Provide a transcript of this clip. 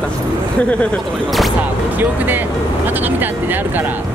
さあ、記憶で後が見たってなるから。